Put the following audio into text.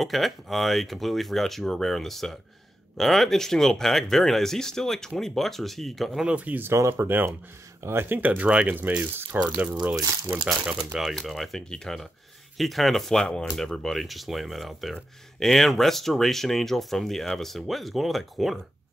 Okay, I completely forgot you were rare in the set. All right, interesting little pack. Very nice. Is he still like 20 bucks, or is he? I don't know if he's gone up or down. I think that Dragon's Maze card never really went back up in value, though. I think he kind of flatlined everybody, just laying that out there. And Restoration Angel from the Avacyn. What is going on with that corner?